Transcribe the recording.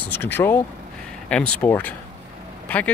Control, M Sport package.